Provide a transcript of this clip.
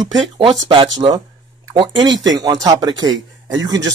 Pick or spatula or anything on top of the cake, and you can just